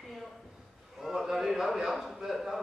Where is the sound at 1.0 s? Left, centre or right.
Centre.